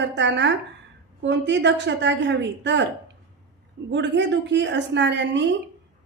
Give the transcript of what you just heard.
करताना कोणती दक्षता घ्यावी? तर गुडघेदुखी असणाऱ्यांनी.